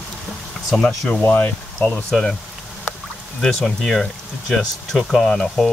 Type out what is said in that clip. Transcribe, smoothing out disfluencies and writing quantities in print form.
So I'm not sure why all of a sudden this one here just took on a whole